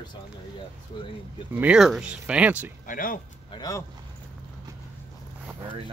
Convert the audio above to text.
On there yet, so they need to get Mirrors, fancy. I know, I know. Very nice.